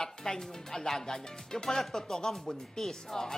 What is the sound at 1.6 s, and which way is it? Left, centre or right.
Speech, centre.